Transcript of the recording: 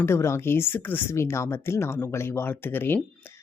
ஆண்டவராகிய இயேசு கிறிஸ்துவின் நாமத்தில் நான் உங்களை வாழ்த்துகிறேன்.